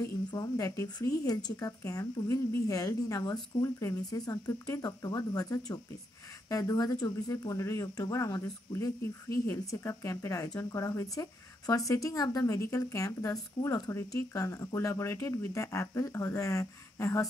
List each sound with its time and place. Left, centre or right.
0.3 s a woman's voice: left
0.8 s a woman's voice: left
12.4 s speech: left